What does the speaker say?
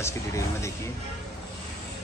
इसकी डिटेल में देखिए।